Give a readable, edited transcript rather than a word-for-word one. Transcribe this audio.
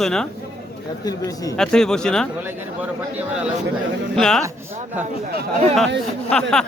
না? বেশি। এর থেকে বসি না? না।